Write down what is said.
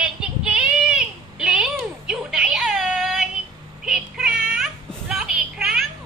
ก่งจริงๆ ลิงอยู่ไหนเอ่ย ผิดครับ ลองอีกครั้ง